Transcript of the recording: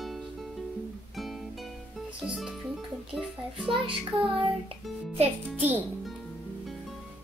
This is 325 flashcard. 15.